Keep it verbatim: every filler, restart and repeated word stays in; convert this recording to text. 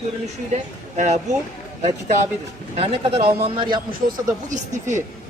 Görünüşüyle e, bu e, kitabedir. Her ne kadar Almanlar yapmış olsa da bu istifi.